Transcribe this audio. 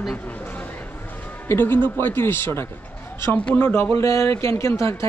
এটা কিন্তু 3500 টাকা। সম্পূর্ণ ডবল লেয়ারের can can.